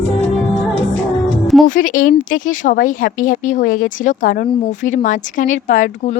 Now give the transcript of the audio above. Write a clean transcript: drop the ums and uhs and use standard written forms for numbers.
মুভির এন্ড দেখে সবাই হ্যাপি হ্যাপি হয়ে গেছিলো, কারণ মুভির মাঝখানের পার্টগুলো।